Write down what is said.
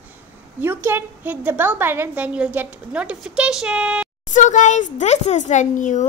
You can hit the bell button, then you'll get notification. So guys, this is the new